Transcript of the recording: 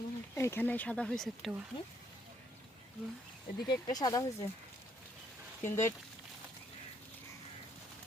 এইখানে সাদা হয়েছে একটা। এদিকে একটা সাদা হয়েছে কিন্তু।